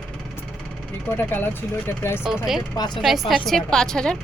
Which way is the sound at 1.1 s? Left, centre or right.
Left.